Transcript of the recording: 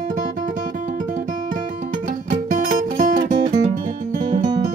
(no speech)